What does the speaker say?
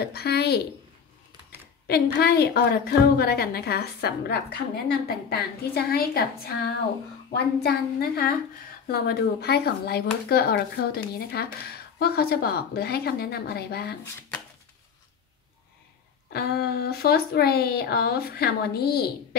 ดไพ่ เป็นไพ่ Oracle ก็แล้วกันนะคะสำหรับคำแนะนำต่างๆ ที่จะให้กับชาววันจันทร์นะคะ เรามาดูไพ่ของ Lightworker Oracle ตัวนี้นะคะ ว่าเขาจะบอกหรือให้คำแนะนำอะไรบ้าง First Ray of Harmony.